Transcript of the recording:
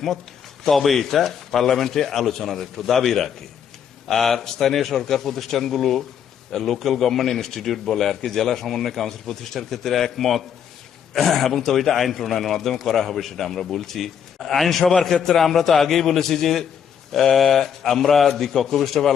একমত, তবে এটা পার্লামেন্টে আলোচনার একটু দাবি রাখে। আর স্থানীয় সরকার প্রতিষ্ঠানগুলো local government institute বলে আর কি, জেলা সমন্বয় কাউন্সিল প্রতিষ্ঠার ক্ষেত্রে একমত, এবং তবে এটা আইন প্রণয়নের মাধ্যমে করা হবে সেটা আমরা বলছি। আইনসভার ক্ষেত্রে আমরা তো আগেই বলেছি যে আমরা দ্বিকক্ষবিশিষ্ট।